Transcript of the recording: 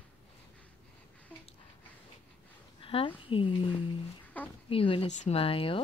Hi. You want to smile?